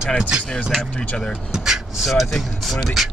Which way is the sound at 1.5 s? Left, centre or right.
Centre.